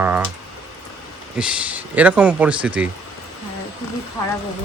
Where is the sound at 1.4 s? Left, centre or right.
Centre.